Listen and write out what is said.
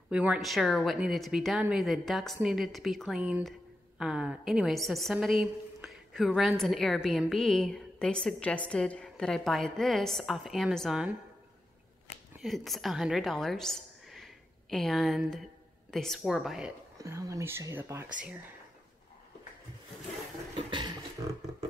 We weren't sure what needed to be done. Maybe the ducts needed to be cleaned. Anyway, so somebody who runs an Airbnb, they suggested that I buy this off Amazon. It's $100 and they swore by it. Now, let me show you the box here.